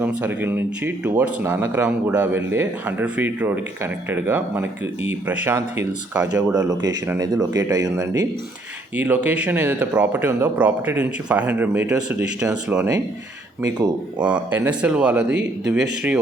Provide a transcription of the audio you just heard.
Circle నుంచి towards Nanakramguda వెళ్ళే 100 feet రోడ్కి కనెక్టెడ్గా మనకి ఈ ప్రశాంత్ హిల్స్ ఖాజాగూడ లొకేషన్ అనేది లొకేట్ అయ్యి ఉందండి. ఈ లొకేషన్ ఏదైతే ప్రాపర్టీ ఉందో ప్రాపర్టీ నుంచి 500 మీటర్స్ డిస్టెన్స్లోనే మీకు ఎన్ఎస్ఎల్ వాళ్ళది దివ్యశ్రీ.